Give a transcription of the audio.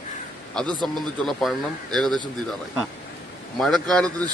അത് സംബന്ധിച്ചുള്ള പഠനം ഏകദേശം തീരാറായി. മഴക്കാലത്തിന്.